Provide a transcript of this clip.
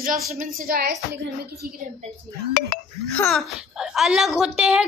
Dustbin से जो आया, इसलिए घर में किसी के पिंपल्स नहीं आते। हाँ, अलग होते हैं।